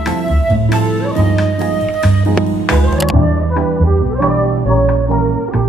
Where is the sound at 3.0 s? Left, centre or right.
Centre.